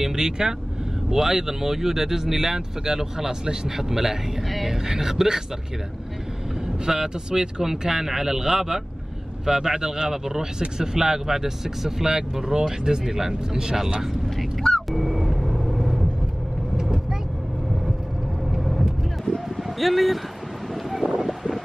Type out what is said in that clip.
أمريكا، وأيضا موجودة ديزني لاند، فقالوا خلاص ليش نحط ملاهي يعني، إحنا بنخسر كذا. فتصويتكم كان على الغابة، فبعد الغابة بنروح 6 Flag، وبعد ال 6 Flag بنروح ديزني لاند ان شاء الله. يلا يلا.